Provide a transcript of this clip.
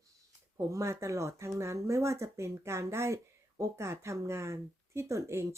ผมมาตลอดทั้งนั้นไม่ว่าจะเป็นการได้โอกาสทำงานที่ตนเอง